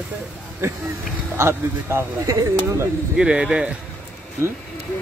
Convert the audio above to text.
হাত দিতে কাপড়। কি রে এটা? হুম?